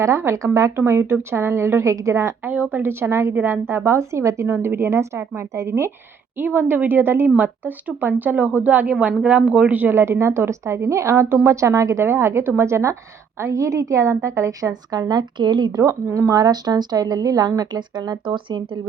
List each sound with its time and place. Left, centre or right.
0.0 s a woman's voice: right
2.5 s a woman's voice: right
6.3 s speech: right
9.9 s a woman's voice: right
14.7 s speech: right
16.1 s a woman's voice: right
17.6 s speech: right